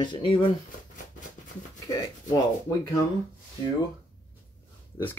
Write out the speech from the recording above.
Nice and even. Okay, well, we come to this.